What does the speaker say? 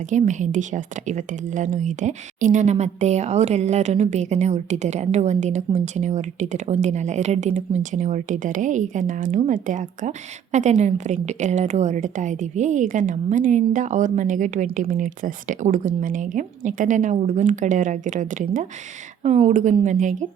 ಹಾಗೆ ಮೆಹಂದಿ ಶಾಸ್ತ್ರ ಇವತ್ತೆಲ್ಲನೂ ಇದೆ. ಇನ್ನು ನಮ್ಮ ಅತ್ತೆ ಅವರೆಲ್ಲರೂ ಬೇಗನೆ ಹೊರಟಿದ್ದಾರೆ. ಅಂದರೆ ಒಂದು ದಿನಕ್ಕೆ ಮುಂಚೆನೇ ಹೊರಟಿದ್ದಾರೆ, ಒಂದಿನ ಅಲ್ಲ 2 ದಿನಕ್ಕೆ ಮುಂಚೆನೇ ಹೊರಟಿದ್ದಾರೆ. ಈಗ ನಾನು ಮತ್ತು ಅಕ್ಕ ಮತ್ತು ನನ್ನ ಫ್ರೆಂಡ್ ಎಲ್ಲರೂ ಹೊರಡ್ತಾ ಇದ್ದೀವಿ. ಈಗ ನಮ್ಮ ಮನೆಯಿಂದ ಅವ್ರ ಮನೆಗೆ 20 ಮಿನಿಟ್ಸ್ ಅಷ್ಟೇ ಹುಡುಗನ ಮನೆಗೆ. ಯಾಕಂದರೆ ನಾವು ಹುಡುಗನ ಕಡೆಯವರಾಗಿರೋದ್ರಿಂದ ಹುಡುಗನ ಮನೆಗೆ.